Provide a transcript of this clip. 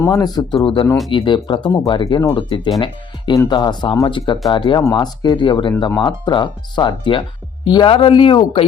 ಸನ್ಮಾನಿಸುತ್ತಿರುವುದನ್ನು ಇದೇ ಪ್ರಥಮ ಬಾರಿಗೆ ನೋಡುತ್ತಿದ್ದೇನೆ. ಇಂತಹ ಸಾಮಾಜಿಕ ಕಾರ್ಯ ಮಾಸ್ಕೇರಿಯವರಿಂದ ಮಾತ್ರ ಸಾಧ್ಯ. ಯಾರಲ್ಲಿಯೂ ಕೈ.